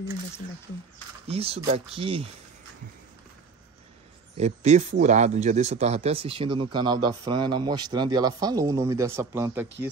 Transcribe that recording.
Isso daqui é perfurado. Um dia desse eu estava até assistindo no canal da Fran, ela mostrando, e ela falou o nome dessa planta aqui.